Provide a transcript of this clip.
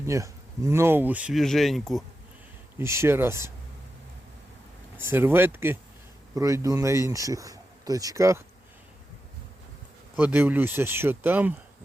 Нову свіженьку і ще раз серветки пройду на інших точках. Подивлюся, що там.